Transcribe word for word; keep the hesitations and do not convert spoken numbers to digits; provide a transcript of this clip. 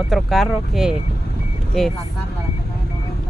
Otro carro que, que La Carla, la que está en noventa.